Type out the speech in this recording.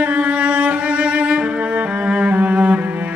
(no speech)